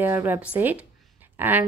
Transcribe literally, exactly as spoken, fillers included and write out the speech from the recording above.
Their website. And.